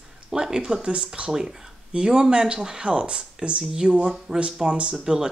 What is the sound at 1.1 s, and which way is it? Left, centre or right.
Speech, right.